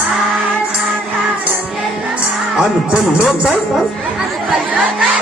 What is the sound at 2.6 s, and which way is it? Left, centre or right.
Speech, centre.